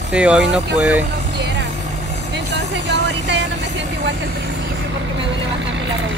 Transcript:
Sí, hoy no puede. Uno quiera. Entonces yo ahorita ya no me siento igual que al principio porque me duele bastante la rodilla.